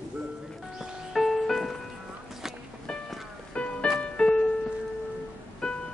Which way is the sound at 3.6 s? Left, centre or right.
Centre.